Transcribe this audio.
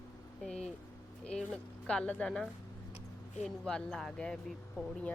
تے ایہہ ہن کل دا نا ایہنوں ول آ گیا وی پوڑیاں۔